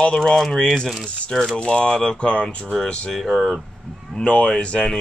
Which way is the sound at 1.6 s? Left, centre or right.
Left.